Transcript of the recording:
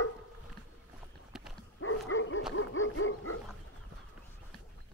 (no speech)